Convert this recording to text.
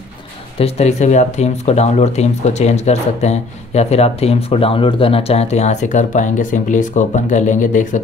तो इस तरीके से भी आप थीम्स को डाउनलोड, थीम्स को चेंज कर सकते हैं, या फिर आप थीम्स को डाउनलोड करना चाहें तो यहाँ से कर पाएंगे। सिंपली इसको ओपन कर लेंगे, देख सकते।